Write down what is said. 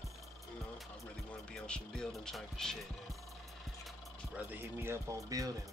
You know, I really want to be on some building type of shit. And brother hit me up on building.